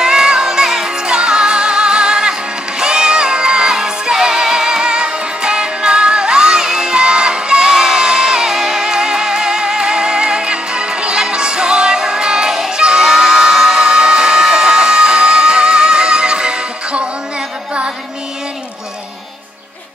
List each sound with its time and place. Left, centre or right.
0.0 s music: centre